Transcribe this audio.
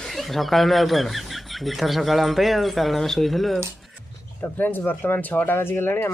ସକାଳ ନୁହେଁ ଆଉ କ'ଣ, ଦୁଇଥର ସକାଳ ଆମ ପାଇଁ ଆଉ, କାରଣ ଆମେ ଶୋଇଥିଲୁ ଆଉ। ତ ଫ୍ରେଣ୍ଡସ୍, ବର୍ତ୍ତମାନ 6ଟା ବାଜିଗଲାଣି।